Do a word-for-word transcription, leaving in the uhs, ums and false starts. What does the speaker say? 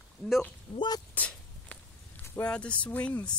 No, what? Where are the swings?